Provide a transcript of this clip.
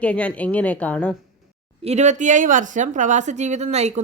ഞാൻ എങ്ങനെ കാണും? 27 വർഷം പ്രവാസ ജീവിതം നയിക്കുന്ന.